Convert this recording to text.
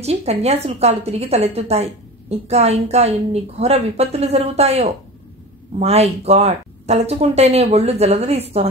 కన్యాశుల్కాలు తిరిగి తలెత్తుతాయి. ఇంకా ఇంకా ఎన్ని ఘోర విపత్తులు జరుగుతాయో. My God, తలచుకుంటేనే ఒళ్ళు జలదరిస్తోంది.